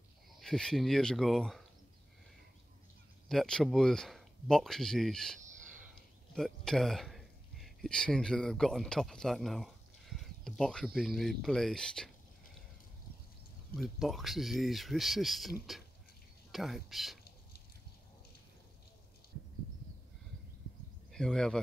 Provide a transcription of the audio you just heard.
15 years ago, that trouble with box disease, but it seems that they've got on top of that now. The box have been replaced with box disease resistant types. Here we have a